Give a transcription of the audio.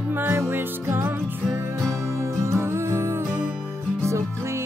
My wish come true. So please.